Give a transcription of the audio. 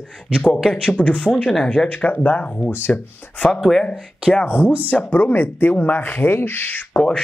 De qualquer tipo de fonte energética da Rússia. Fato é que a Rússia prometeu uma resposta.